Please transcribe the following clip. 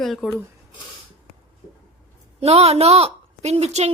ಕೊಡು. No no, pin ಬಿಚ್ಚಂಗ್.